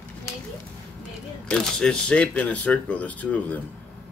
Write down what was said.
Maybe. Maybe it's shaped in a circle. There's two of them.